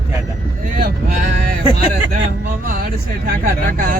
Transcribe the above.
થયા હતા. એ ભાઈ, મારે 10માં 68 આખા ટકા.